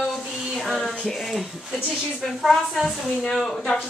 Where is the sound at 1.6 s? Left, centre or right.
Centre.